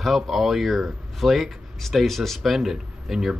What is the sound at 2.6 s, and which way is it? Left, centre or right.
Speech, centre.